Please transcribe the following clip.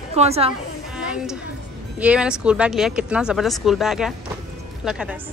कौन सा? एंड ये मैंने स्कूल बैग लिया, कितना ज़बरदस्त स्कूल बैग है। Look at this.